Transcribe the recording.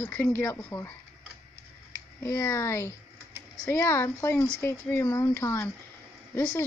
Couldn't get up before. Yay. So yeah, I'm playing Skate 3 in my own time. This is